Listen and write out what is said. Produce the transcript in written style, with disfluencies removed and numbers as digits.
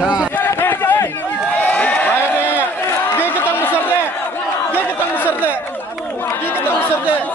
Ayo, Dek. Gigit yang besar, Dek. Gigit yang besar, Dek. Gigit yang besar, Dek.